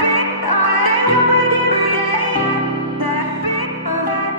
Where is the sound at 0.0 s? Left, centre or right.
Left.